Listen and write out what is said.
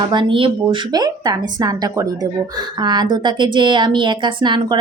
বাবা নিয়ে বসবে, তা আমি স্নানটা করিয়ে দেবো। আর দোতাকে যে আমি একা স্নান করা।